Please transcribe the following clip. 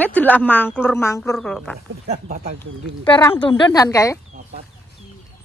Delok mangklur-mangklur kok, Pak. Patang tundun. Perang tundun dan kae. Papat.